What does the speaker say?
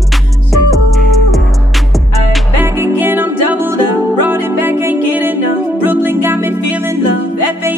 Back again, I'm doubled up. Brought it back, can't get enough. Brooklyn got me feeling love. FA.